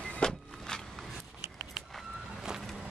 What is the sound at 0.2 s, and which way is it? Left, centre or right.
Vehicle, centre.